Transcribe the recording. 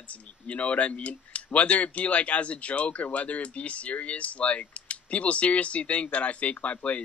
To me. You know what I mean? Whether it be like as a joke or whether it be serious, like people seriously think that I fake my plays.